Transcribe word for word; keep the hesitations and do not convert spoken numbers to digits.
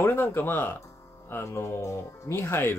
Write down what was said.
俺なんかまあ、あの、ミハイル。